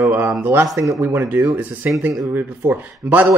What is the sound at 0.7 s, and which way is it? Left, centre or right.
Speech, right.